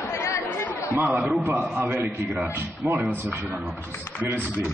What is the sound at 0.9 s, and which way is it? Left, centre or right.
Speech, right.